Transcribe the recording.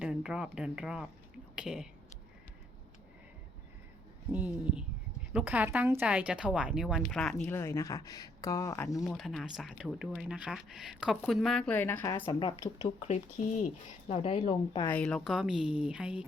เดินรอบเดินรอบ โอเค นี่ ลูกค้าตั้งใจจะถวายในวันพระนี้เลยนะคะ ก็อนุโมทนาสาธุด้วยนะคะ ขอบคุณมากเลยนะคะสำหรับทุกๆคลิปที่เราได้ลงไปแล้วก็มีให้